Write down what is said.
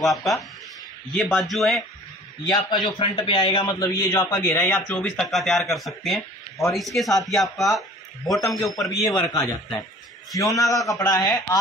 आपका ये बाजू है, ये आपका जो फ्रंट पे आएगा, मतलब ये जो आपका घेरा है ये आप 24 तक का तैयार कर सकते हैं। और इसके साथ ही आपका बॉटम के ऊपर भी ये वर्क आ जाता है। फियोना का कपड़ा है।